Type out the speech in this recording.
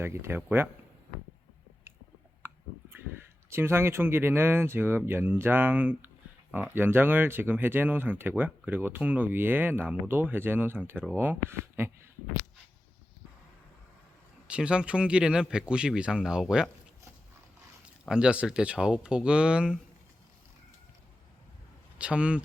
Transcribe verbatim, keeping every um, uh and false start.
제작이 되었고요. 침상의 총 길이는 지금 연장 어, 연장을 지금 해제해 놓은 상태고요. 그리고 통로 위에 나무도 해제해 놓은 상태로, 예. 침상 총 길이는 백구십 이상 나오고요. 앉았을 때 좌우폭은